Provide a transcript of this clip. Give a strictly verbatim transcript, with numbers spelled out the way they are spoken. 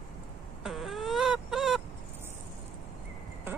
(no speech)